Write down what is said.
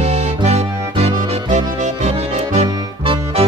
(no speech)